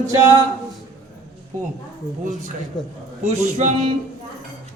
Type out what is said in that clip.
చ పుష్పం.